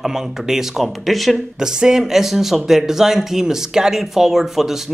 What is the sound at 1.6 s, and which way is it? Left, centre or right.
A man's voice, centre.